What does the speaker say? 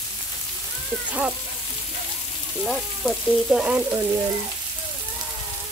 To top black potato and onion.